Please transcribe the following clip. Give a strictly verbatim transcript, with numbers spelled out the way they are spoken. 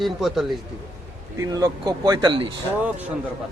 তিন পঁয়তাল্লিশ দিব। তিন লক্ষ পঁয়তাল্লিশ। খুব সুন্দর কথা।